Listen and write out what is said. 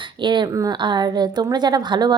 আর তোমরা যারা ভালোবাসো।